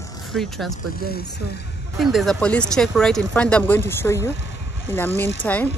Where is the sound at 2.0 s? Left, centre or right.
Centre.